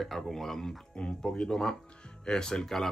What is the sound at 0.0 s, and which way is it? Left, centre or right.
Speech, centre.